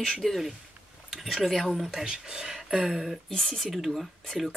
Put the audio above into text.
Je suis désolée. Je le verrai au montage. Ici, c'est Doudou, hein. C'est le